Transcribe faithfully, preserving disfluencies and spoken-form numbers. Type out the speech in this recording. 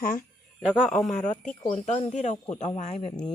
แล้วก็เอามารดที่โคนต้นที่เราขุดเอาไว้แบบนี้